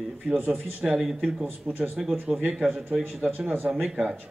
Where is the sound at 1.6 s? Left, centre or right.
Right.